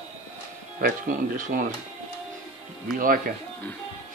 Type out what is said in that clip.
That's going to just want to be like a.